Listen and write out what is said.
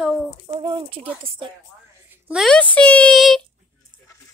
So we're going to get the stick. Lucy!